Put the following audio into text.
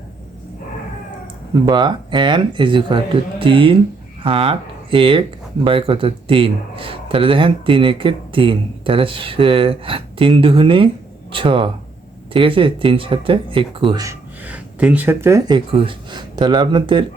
বা N is equal to 3 8 1 by কত? 3। তাহলে দেখেন 3 একে 3, তাহলে 3 দুগুণে 6, ঠিক আছে, 3 সাতে 21, 3 সাতে 21। তাহলে আপনাদের।